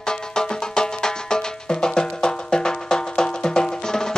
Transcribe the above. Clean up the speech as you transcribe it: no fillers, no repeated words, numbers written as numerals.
(no speech)